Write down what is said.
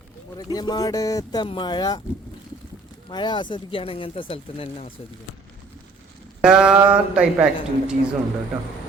മുറിഞ്ഞമാടത്തെ മഴ ആസ്വദിക്കുകയാണ്. ഇങ്ങനത്തെ സ്ഥലത്ത് നിന്ന് തന്നെ ആസ്വദിക്കണം. എല്ലാ ടൈപ്പ് ആക്ടിവിറ്റീസും ഉണ്ട് കേട്ടോ.